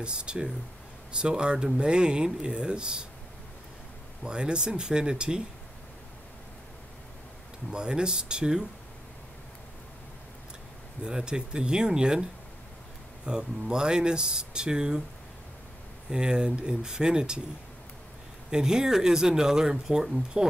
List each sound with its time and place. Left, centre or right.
0.0 s speech: centre
4.2 s speech: centre
7.7 s speech: centre
11.1 s speech: centre
16.1 s speech: centre
18.5 s speech: centre